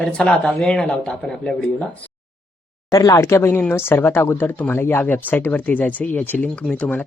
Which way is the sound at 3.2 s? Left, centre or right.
Left.